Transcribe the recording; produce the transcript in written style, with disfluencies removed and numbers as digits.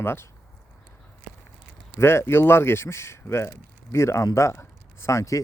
Var. Ve yıllar geçmiş ve bir anda sanki.